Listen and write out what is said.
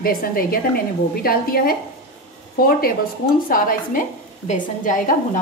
बेसन रह गया था, मैंने वो भी डाल दिया है। 4 टेबलस्पून सारा इसमें बेसन जाएगा भुना।